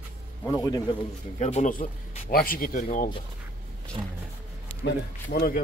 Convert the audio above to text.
Mana qo'ydim горбонос. Горбонос i вообще ketavergan oldi. Mana.